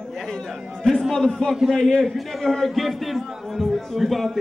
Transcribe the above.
Yeah, he does. This motherfucker right here, if you never heard Gifted, you about to.